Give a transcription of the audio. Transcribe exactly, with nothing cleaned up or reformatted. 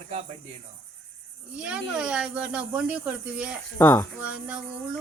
ಏನು ಇವಾಗ ನಾವು ಬಂಡಿ ಕೊಡ್ತೀವಿ. ಹಾಂ. ನಾವು.